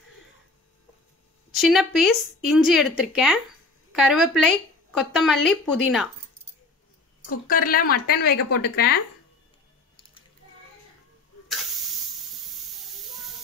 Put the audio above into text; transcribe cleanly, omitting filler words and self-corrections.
சின்ன பீஸ் இஞ்சி எடுத்திருக்கேன். கருவேப்பிலை, கொத்தமல்லி, புதினா. குக்கரில் மட்டன் வேக போட்டுக்கிறேன்.